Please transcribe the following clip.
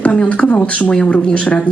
Pamiątkową otrzymują również radni.